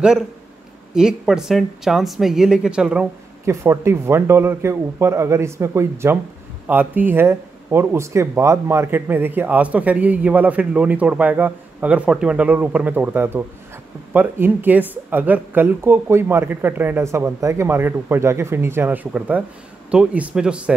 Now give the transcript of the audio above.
अगर 1% चांस मैं ये लेके चल रहा हूँ कि $41 के ऊपर अगर इसमें कोई जंप आती है और उसके बाद मार्केट में देखिए आज तो खैर ये वाला फिर लो नहीं तोड़ पाएगा अगर $41 ऊपर में तोड़ता है तो, पर इन केस अगर कल को कोई मार्केट का ट्रेंड ऐसा बनता है कि मार्केट ऊपर जाके फिर नीचे आना शुरू करता है तो इसमें जो।